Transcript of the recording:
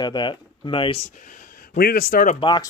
Had that. Nice. We need to start a box.